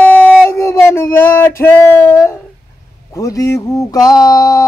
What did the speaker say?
बन बैठे, खुदी का।